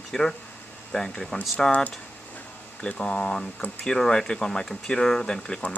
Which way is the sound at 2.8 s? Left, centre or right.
Centre.